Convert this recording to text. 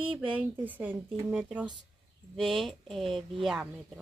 Y 20 centímetros de diámetro.